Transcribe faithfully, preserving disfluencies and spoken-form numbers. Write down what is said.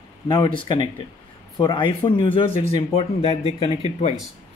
Now it is connected. For iPhone users, it is important that they connect it twice.